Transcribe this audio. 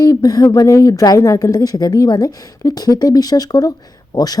মানে ড্রাই নারকেলটাকে সেটা দিয়েই বানাই, কিন্তু খেতে বিশ্বাস করো অসাধারণ।